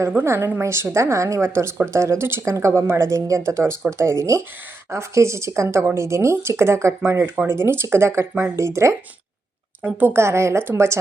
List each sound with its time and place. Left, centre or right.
0.2 s speech: right
9.8 s speech: right